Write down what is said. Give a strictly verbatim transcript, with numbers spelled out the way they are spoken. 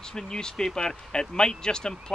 Newspaper, it might just imply.